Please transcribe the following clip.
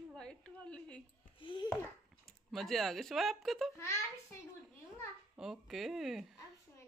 White वाली। मजे आ गए शिवाय आपके तो। हाँ, अब इससे दूध पीऊंगा। ओके। अब।